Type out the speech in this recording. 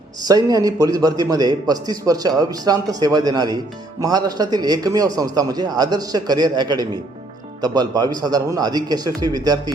सैन्य आणि पोलीस भरतीमध्ये 35 वर्ष अविश्रांत सेवा देणारी महाराष्ट्रातील एकमेव संस्था म्हणजे आदर्श करिअर अकॅडमी. तब्बल 22,000हून अधिक यशस्वी विद्यार्थी.